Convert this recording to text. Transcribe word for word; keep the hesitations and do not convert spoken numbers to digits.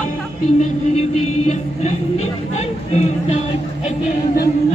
المغربية رح نفطر ساعة أذان.